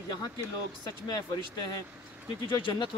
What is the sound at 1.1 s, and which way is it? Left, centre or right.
Speech, left.